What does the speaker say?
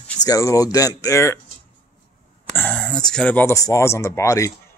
It's got a little dent there. That's kind of all the flaws on the body.